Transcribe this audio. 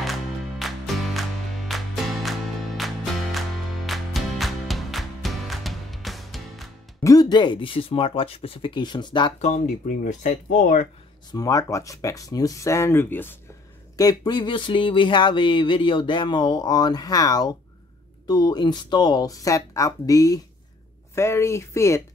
Good day, this is smartwatchspecifications.com, the premier site for smartwatch specs, news, and reviews. Okay, previously we have a video demo on how to install, set up the FeriFit